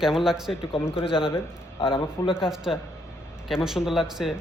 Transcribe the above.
কেমন লাগছে একটু কমেন্ট করে জানাবেন। আর আমার ফুলের কাজটা কেমন সুন্দর লাগছে।